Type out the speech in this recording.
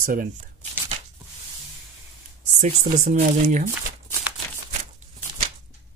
Seventh. Sixth lesson में आ जाएंगे हम।